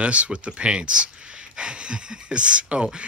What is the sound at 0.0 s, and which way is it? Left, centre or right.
Speech, right.